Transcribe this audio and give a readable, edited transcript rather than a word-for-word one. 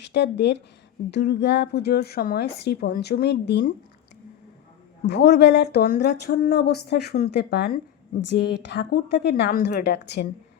খ্রিস্টাব্দের দুর্গা পুজোর সময় শ্রী পঞ্চমীর দিন ভোরবেলার তন্দ্রাচ্ছন্ন অবস্থায় শুনতে পান যে ঠাকুর তাকে নাম ধরে ডাকছেন।